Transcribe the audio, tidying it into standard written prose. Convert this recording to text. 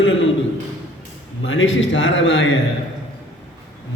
నుండు మనిషి సారమాయ.